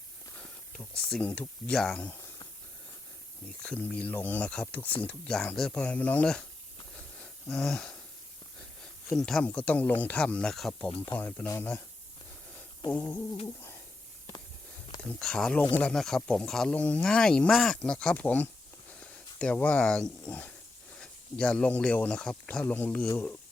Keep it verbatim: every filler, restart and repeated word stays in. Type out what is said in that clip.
ทุกสิ่งทุกอย่าง มีขึ้นมีลงนะครับ ทุกสิ่งทุกอย่างเด้อพ่อแม่พี่น้องเด้อ อ่า ขึ้นถ้ำก็ต้องลงถ้ำนะครับ ผมพ่อแม่พี่น้องนะ โอ้ ถึงขาลงแล้วนะครับ ผมขาลงง่ายมากนะครับ ผม แต่ว่า อย่าลงเร็วนะครับ ถ้าลงเร็ว